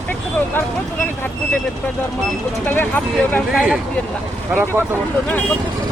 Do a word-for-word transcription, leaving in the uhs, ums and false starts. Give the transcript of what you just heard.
অপেক্ষা করো, তারপর তোমাকে ঘাট করে বের করে দেওয়ার মতো বলছি। তাহলে হাত দিয়ে গায়ে হাত দিয়ে না। তারা কথা না।